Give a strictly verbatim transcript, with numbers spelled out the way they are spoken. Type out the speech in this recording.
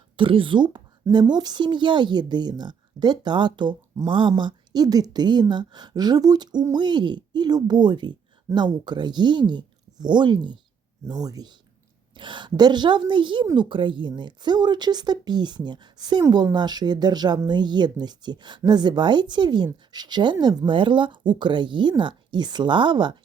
Тризуб немов сім'я єдина, де тато, мама і дитина живуть у мирі і любові на Україні вольній новій. Державний гімн України – це урочиста пісня, символ нашої державної єдності. Називається він «Ще не вмерла Україна і слава,